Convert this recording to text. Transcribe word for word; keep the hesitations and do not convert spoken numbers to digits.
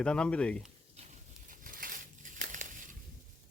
대단합니다, 여기.